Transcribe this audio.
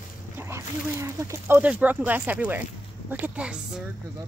They're everywhere. Look at, oh, there's broken glass everywhere. Look at this.